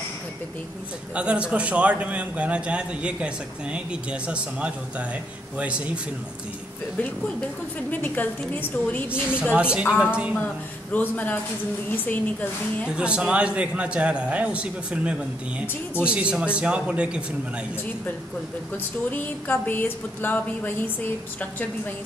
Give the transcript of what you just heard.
घर पे देख नहीं सकते। अगर उसको शॉर्ट में हम कहना चाहें तो ये कह सकते हैं कि जैसा समाज होता है वैसे ही फिल्म होती है। बिल्कुल बिल्कुल, फिल्में निकलती भी, स्टोरी भी निकलती, आम रोज़मर्रा की ज़िंदगी से ही निकलती हैं। तो जो समाज देखना चाह रहा है उसी पे फिल्में बनती हैं, उसी समस्याओं को लेकर फिल्म बनाई जाती है। जी बिल्कुल बिल्कुल, स्टोरी का बेस पुतला भी वहीं से, स्ट्रक्चर भी वहीं।